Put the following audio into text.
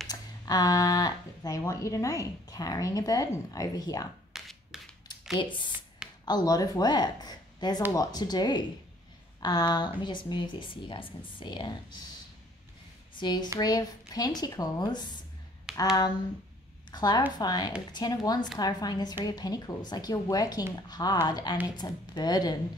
They want you to know, carrying a burden over here. It's a lot of work. There's a lot to do. Let me just move this so you guys can see it. So Three of Pentacles, clarifying, Ten of Wands clarifying the Three of Pentacles. Like, you're working hard and it's a burden.